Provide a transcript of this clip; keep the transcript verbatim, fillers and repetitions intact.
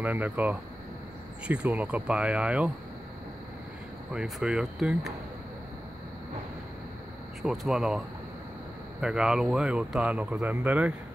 Ennek a siklónak a pályája, amin följöttünk, és ott van a megállóhely, ott állnak az emberek.